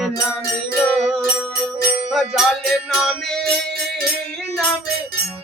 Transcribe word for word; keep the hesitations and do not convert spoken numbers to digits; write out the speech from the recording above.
নামিল, জলে নামে নামে।